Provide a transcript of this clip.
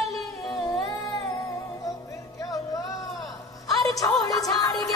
लिए। तो फिर क्या हुआ? अरे छोड़ छाड़।